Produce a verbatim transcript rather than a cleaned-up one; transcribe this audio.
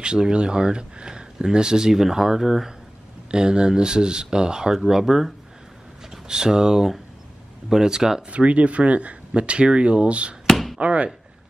Actually really hard. And this is even harder. And then this is a hard rubber. So, but it's got three different materials. All right.